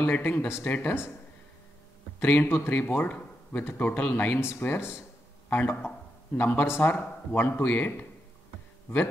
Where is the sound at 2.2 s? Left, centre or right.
Left.